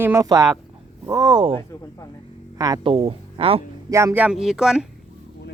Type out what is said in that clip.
นี่มาฝาก โอ้ ไปสู่คนฟังนะ ห้าตัวเอาย้ำย้ำอีกก่อน